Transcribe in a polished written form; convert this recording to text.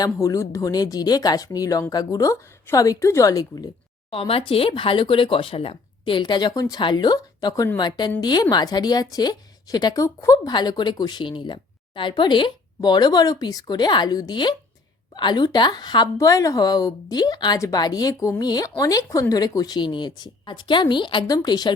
হলুদ, ধনে, জিরে, কাশ্মীরি লঙ্কা গুঁড়ো সব একটু জলে গুলে কমাচে ভালো করে কষালাম। তেলটা যখন ছাড়লো তখন মাটন দিয়ে মাঝারি আছে সেটাকেও খুব ভালো করে কষিয়ে নিলাম। তারপরে বড় বড় পিস করে আলু দিয়ে আলুটা হাফ বয়েল হওয়া অবধি আঁচ বাড়িয়ে কমিয়ে অনেকক্ষণ ধরে কষিয়ে নিয়েছি। আজকে আমি একদম প্রেশার